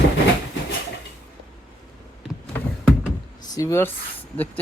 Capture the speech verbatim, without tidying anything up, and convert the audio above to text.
সিভিয়ার্স দেখতে।